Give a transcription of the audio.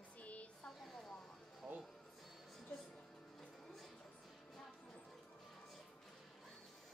事收工啦喎。好。